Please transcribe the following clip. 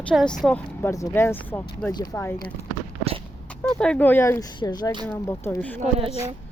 Często, bardzo gęsto, będzie fajnie. Dlatego ja już się żegnam, bo to już koniec. Na razie.